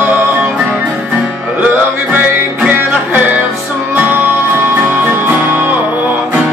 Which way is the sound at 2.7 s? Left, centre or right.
Right.